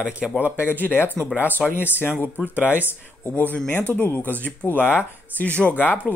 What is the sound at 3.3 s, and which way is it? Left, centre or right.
Speech, left.